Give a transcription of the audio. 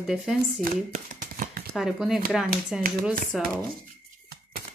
Defensiv, care pune granițe în jurul său.